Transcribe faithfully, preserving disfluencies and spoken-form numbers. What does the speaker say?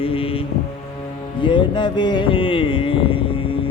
எனவே.